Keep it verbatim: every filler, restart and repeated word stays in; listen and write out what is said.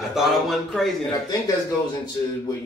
I thought I wasn't crazy. And I think that goes into what